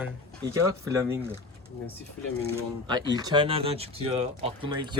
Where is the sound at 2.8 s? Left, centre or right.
Centre.